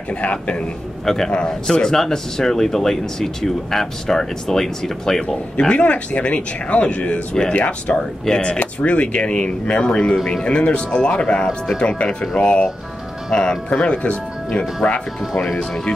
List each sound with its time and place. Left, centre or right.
0.1 s speech: left
1.0 s a man's voice: centre
1.3 s speech: left
5.7 s speech: left
13.7 s speech: left
14.5 s speech: centre